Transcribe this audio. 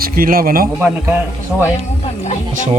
Eskwela ba, no? Uban nakasuway. So,